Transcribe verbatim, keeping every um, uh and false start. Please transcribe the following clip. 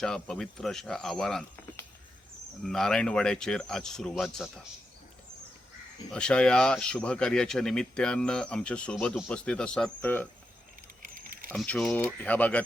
पवित्र अशा आवारान नारायणवाड्याचेर आज सुरवात जाता. अशा ह्या शुभ कार्याच्या निमित्तान आमच्या सोबत उपस्थित आसात आमच्यो ह्या भागात.